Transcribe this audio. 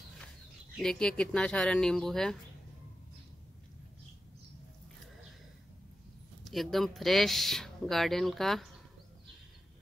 देखिए कितना सारा नींबू है, एकदम फ्रेश गार्डन का।